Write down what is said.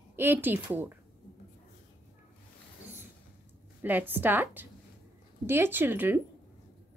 84. Let's start. Dear children,